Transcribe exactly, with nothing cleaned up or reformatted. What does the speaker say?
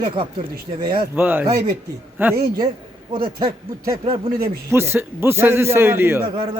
Kaptırdı işte veya Vay. kaybetti Heh. deyince o da tek bu tekrar bunu demiş işte. Bu sö- bu sözü Yaylaya söylüyor. vardığımda karılar.